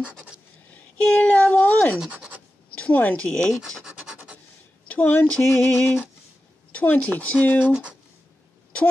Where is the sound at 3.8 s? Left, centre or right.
Centre.